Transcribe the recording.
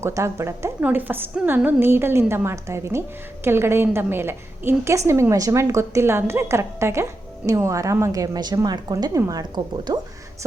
ಗೊತ್ತಾಗ್ಬಿಡುತ್ತೆ. ನೋಡಿ, ಫಸ್ಟ್ ನಾನು ನೀಡಲಿಂದ ಮಾಡ್ತಾಯಿದ್ದೀನಿ, ಕೆಳಗಡೆಯಿಂದ ಮೇಲೆ. ಇನ್ ಕೇಸ್ ನಿಮಗೆ ಮೆಜರ್ಮೆಂಟ್ ಗೊತ್ತಿಲ್ಲ ಅಂದರೆ ಕರೆಕ್ಟಾಗಿ ನೀವು ಆರಾಮಾಗಿ ಮೆಜರ್ ಮಾಡಿಕೊಂಡೆ ನೀವು ಮಾಡ್ಕೋಬೋದು. ಸೊ.